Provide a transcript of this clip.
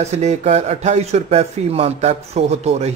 से लेकर 2800 रुपये फी मन तक फरोख्त हो रही।